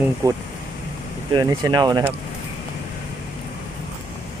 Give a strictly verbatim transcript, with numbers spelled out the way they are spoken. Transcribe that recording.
งกุฎ อินเตอร์เนชั่นแนลนะครับ